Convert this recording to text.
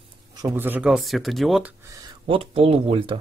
Чтобы зажигался светодиод от полувольта.